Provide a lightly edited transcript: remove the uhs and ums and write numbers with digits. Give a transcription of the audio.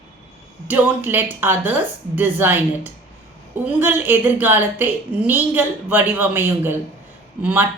Don't let others design it. உங்கள் எதிர்காலத்தை நீங்கள் வடிவமையுங்கள்.